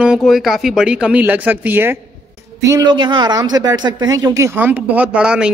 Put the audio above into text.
लोगों को ये काफ़ी बड़ी कमी लग सकती है। 3 लोग यहाँ आराम से बैठ सकते हैं क्योंकि हम्प बहुत बड़ा नहीं।